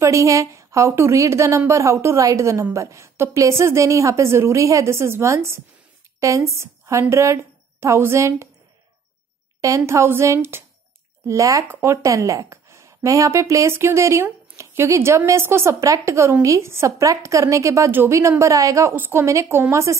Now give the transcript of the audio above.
पढ़ी हैं, how to read the number, how to write the number. तो places देनी यहाँ पे जरूरी है। This is ones, tens, hundred, thousand, 10,000, lakh और 10 लाख। मैं यहाँ पे प्लेस क्यों दे रही हूँ? क्योंकि जब मैं इसको सब्ट्रैक्ट करूंगी, सब्ट्रैक्ट करने के बाद जो भी नंबर आएगा उसको मैंने कोमा से।